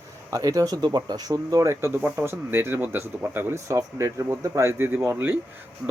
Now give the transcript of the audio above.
আর এটা হচ্ছে দোপাট্টা, সুন্দর একটা দোপাট্টা পাচ্ছেন, নেটের মধ্যে আছে দোপাট্টাগুলি, সফট নেটের মধ্যে। প্রাইস দিয়ে দিব অনলি।